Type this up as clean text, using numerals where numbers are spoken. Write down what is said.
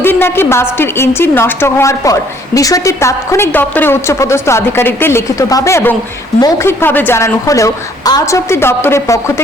দিন নাকি বাসটির ইঞ্জিন নষ্ট হওয়ার পর বিষয়টি তাৎক্ষণিক দপ্তরের উচ্চপদস্থ আধিকারিকদের লিখিতভাবে এবং মৌখিকভাবে জানানো হলেও আজ অবধি দপ্তরের পক্ষ থেকে।